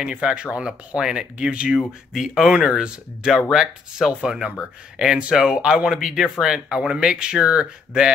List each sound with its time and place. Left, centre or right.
0.0 s speech: centre